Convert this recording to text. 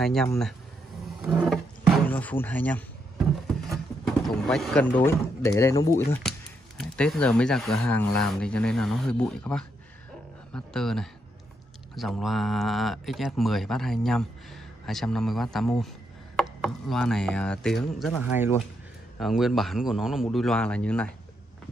25 này, loa full 25, thùng vách cân đối, để đây nó bụi thôi. Tết giờ mới ra cửa hàng làm thì cho nên là nó hơi bụi các bác. Master này, dòng loa XS10 bass 25, 250W 8 ohm. Loa này tiếng rất là hay luôn. Nguyên bản của nó là một đuôi loa là như này.